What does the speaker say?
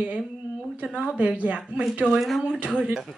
Em muốn cho nó bèo dạt mây trôi, nó muốn trôi đi.